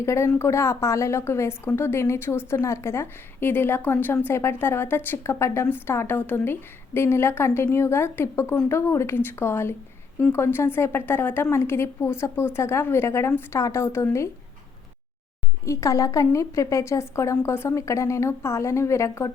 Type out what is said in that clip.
మీగడను కూడా ఆ పాలలోకి వేసుకుంటూ దీన్ని చూస్తున్నారు కదా, ఇది ఇలా కొంచెం సేపటి తర్వాత చిక్కపడ్డం స్టార్ట్ అవుతుంది. దీన్ని ఇలా కంటిన్యూగా తిప్పుకుంటూ ఉడికించుకోవాలి. ఇంకొంచెం సేపటి తర్వాత మనకి ఇది పూస పూసగా విరగడం స్టార్ట్ అవుతుంది. ఈ కలాకండ్ని ప్రిపేర్ చేసుకోవడం కోసం ఇక్కడ నేను పాలని విరగ్గొట్టు.